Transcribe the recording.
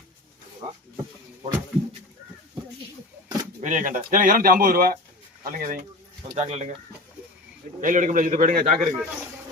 பெரிய கண்டை சரி 250 ரூபா. அல்லுங்க, இதையும் ஒரு சாக்கில் இல்லைங்க. கையில் எடுக்க முடியாது, போயிடுங்க, சாக்கு இருக்கு.